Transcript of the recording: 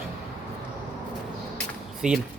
ซีล